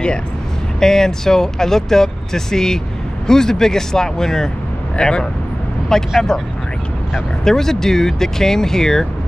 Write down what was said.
Yes. And so I looked up to see who's the biggest slot winner ever. Like ever. Like ever. There was a dude that came here.